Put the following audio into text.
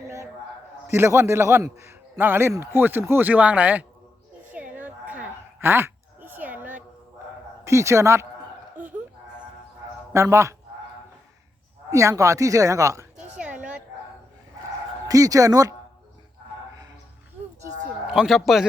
ทีละคนทีละคนน้องอลินคู่คุณคู่ชื่อวางไหน ที่เสือนดค่ะ ฮะ ที่เสือนด ที่เชื่อน็อตแม่นบ่อีหยังก่อที่เชื่อหยังก่อ ที่เสือนด ที่เชื่อนุช ที่เสือ ของชอปเปอร์